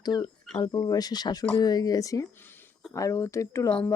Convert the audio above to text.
তো অল্প বয়সে শাশুড়ি হয়ে গিয়েছি, আর ও তো একটু লম্বা।